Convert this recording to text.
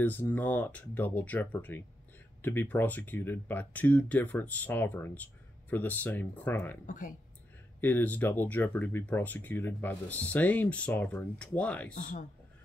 Is not double jeopardy to be prosecuted by two different sovereigns for the same crime. Okay. It is double jeopardy to be prosecuted by the same sovereign twice.